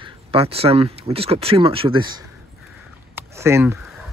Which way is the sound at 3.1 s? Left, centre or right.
Centre.